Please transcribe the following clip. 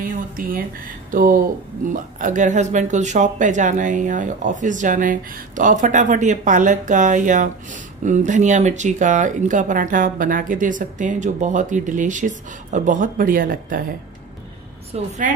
नहीं होती हैं, तो अगर हस्बैंड को शॉप पे जाना है या ऑफिस जाना है तो आप फटाफट ये पालक का या धनिया मिर्ची का इनका पराठा आप बना के दे सकते हैं, जो बहुत ही डिलीशियस और बहुत बढ़िया लगता है। So friend.